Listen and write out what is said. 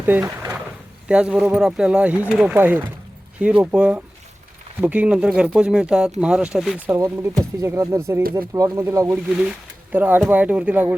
ते त्याचबरोबर आपल्याला ही जी रोपं आहेत, ही रोपं बुकिंगनंतर घरपोच मिळतात. महाराष्ट्रातील सर्वात मोठी 35 एकरात नर्सरी. जर प्लॉटमध्ये लागवड केली तर 8 बाय 8वरती लागवड.